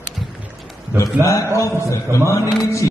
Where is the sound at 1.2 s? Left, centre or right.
Left.